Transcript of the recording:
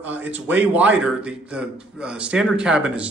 It's way wider. The standard cabin is